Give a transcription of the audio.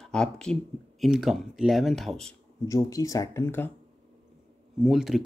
आपकी income 11th house जो कि सैटर्न का मूल त्रिकोण।